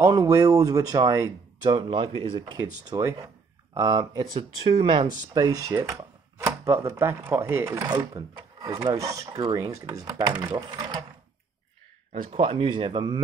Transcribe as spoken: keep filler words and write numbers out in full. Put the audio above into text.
On wheels, which I don't like, it is a kid's toy. Um, it's a two-man spaceship, but the back part here is open. There's no screen. Let's get this band off. And it's quite amusing. They have a